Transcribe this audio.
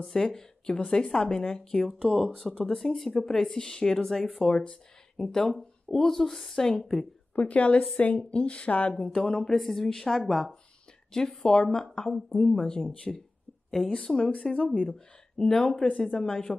Você, que vocês sabem, né, que eu sou toda sensível para esses cheiros aí fortes. Então, uso sempre, porque ela é sem enxágue, então eu não preciso enxaguar. De forma alguma, gente. É isso mesmo que vocês ouviram. Não precisa mais jogar.